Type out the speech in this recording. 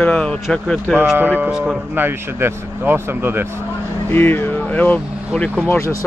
Očekujete još toliko skoro? Najviše 10, 8 do 10. I evo koliko može.